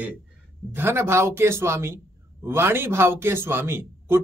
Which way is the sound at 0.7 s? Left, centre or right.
Right.